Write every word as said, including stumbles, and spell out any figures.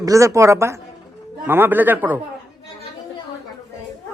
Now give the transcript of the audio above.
Blazer পর আব্বা, মামা ব্লেজার পরো।